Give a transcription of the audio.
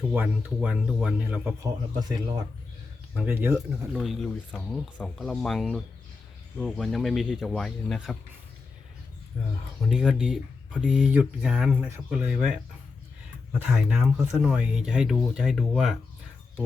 ทุกวันทุกวันทุกวันเนี่ยเราก็เพาะแล้วเปอร์เซ็นต์รอด มันก็เยอะนะครับโดยลุยสองกระมังนู่น ลูกมันยังไม่มีที่จะไว้นะครับ วันนี้ก็ดีพอดีหยุดงานนะครับ ก็เลยแวะ มาถ่ายน้ำเขาซะหน่อยจะให้ดูว่า ตั